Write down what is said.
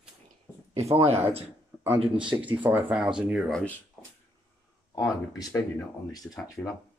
If I had 165,000 euros, I would be spending it on this detached villa.